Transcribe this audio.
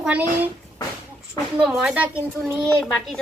ওখানে শুকনো ময়দা কিন্তু নিয়ে এই বাটিটা।